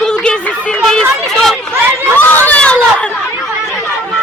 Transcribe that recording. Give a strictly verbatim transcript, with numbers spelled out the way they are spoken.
Okul gezisindeyiz. Çok. Ne oluyor lan?